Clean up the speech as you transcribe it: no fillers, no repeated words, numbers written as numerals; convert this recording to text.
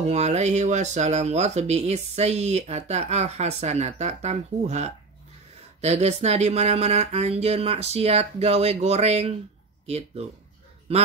Alaihi wasallam, watbi'is sayyi'ata al hasanata tamhuha. Tegasna di mana-mana anjeun maksiat gawe goreng gitu.